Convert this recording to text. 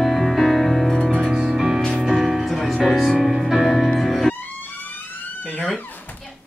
Nice. It's a nice voice. Yeah. Can you hear me? Yep.